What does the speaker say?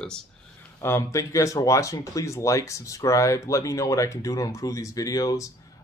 Thank you guys for watching. Please like, subscribe. Let me know what I can do to improve these videos.